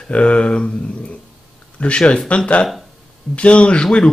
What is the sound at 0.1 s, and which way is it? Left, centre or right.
Speech, left.